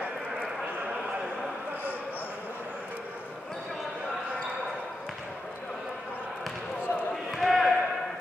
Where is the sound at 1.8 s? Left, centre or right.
Left.